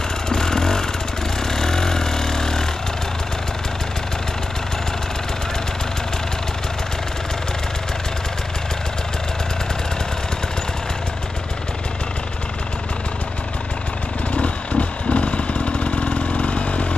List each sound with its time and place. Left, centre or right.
0.3 s vehicle: centre
14.3 s vehicle: left